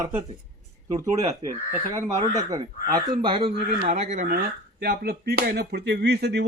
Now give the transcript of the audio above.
मारतं ते तुडतुडे असते, त्या सगळ्यांना मारून टाकतात. आतून बाहेरून सगळे मारा केल्यामुळं ते आपलं पीक आहे ना, पुढचे 20 दिवस.